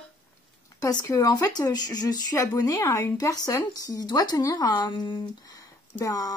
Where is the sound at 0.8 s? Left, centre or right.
Left.